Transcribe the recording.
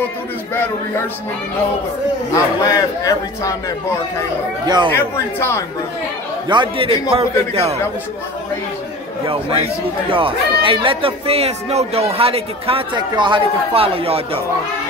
Through this battle rehearsing it and all, but I laughed every time that bar came up. Yo. Every time, bro. Y'all did it perfect, though. That was crazy. Yo, man, salute to y'all. Hey, let the fans know, though, how they can contact y'all, how they can follow y'all, though.